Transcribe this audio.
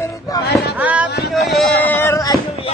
Happy New Year!